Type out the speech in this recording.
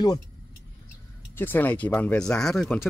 Luôn. Chiếc xe này chỉ bàn về giá thôi, còn chất.